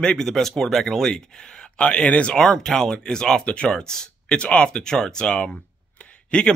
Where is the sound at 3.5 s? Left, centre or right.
Left.